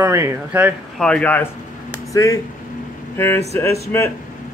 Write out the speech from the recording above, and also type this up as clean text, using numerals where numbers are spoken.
Me, okay? Hi guys. See? Here's the instrument.